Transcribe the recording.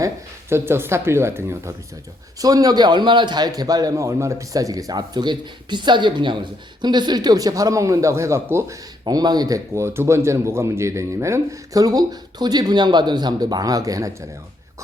저쪽 스타필드 같은 경우 더 비싸죠. 수원역에 얼마나 잘 개발하면 얼마나 비싸지겠어요. 앞쪽에 비싸게 분양을 했어요. 근데 쓸데없이 팔아먹는다고 해갖고 엉망이 됐고, 두 번째는 뭐가 문제가 되냐면은 결국 토지 분양받은 사람도 망하게 해놨잖아요.